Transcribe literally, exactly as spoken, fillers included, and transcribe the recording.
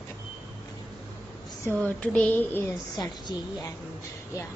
So today is Saturday and yeah.